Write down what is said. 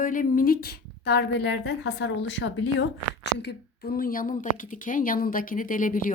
Böyle minik darbelerden hasar oluşabiliyor. Çünkü bunun yanındaki diken yanındakini delebiliyor.